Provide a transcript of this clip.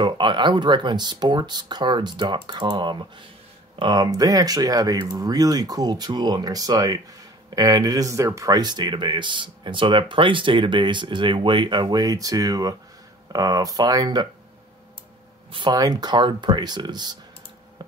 I would recommend sportscards.com. They actually have a really cool tool on their site, and it is their price database. And so that price database is a way to find card prices.